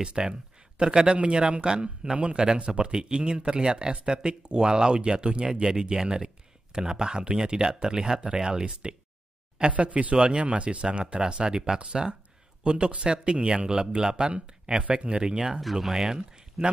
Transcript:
Konsisten. Terkadang menyeramkan, namun kadang seperti ingin terlihat estetik walau jatuhnya jadi generik. Kenapa hantunya tidak terlihat realistik? Efek visualnya masih sangat terasa dipaksa. Untuk setting yang gelap-gelapan, efek ngerinya lumayan.